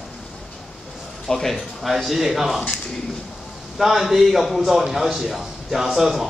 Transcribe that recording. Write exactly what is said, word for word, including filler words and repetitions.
OK，来写写看嘛。当然，第一个步骤你要写啊，假设什么？